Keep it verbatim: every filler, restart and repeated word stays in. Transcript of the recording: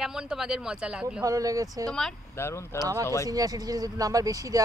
কেমন তোমাদের মজা লাগলো? খুব ভালো লেগেছে। তোমার? দারুণ, কারণ সবাই আমাকে সিনিয়র সিটিজেন একটু নাম্বার বেশি দেওয়া।